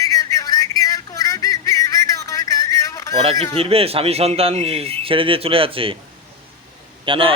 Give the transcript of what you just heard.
গেছে, ওরা কি আর কোনোদিন ফিরবে না আমার কাছে? ওরা কি ফিরবে? স্বামী সন্তান ছেড়ে দিয়ে চলে যাচ্ছে কেন?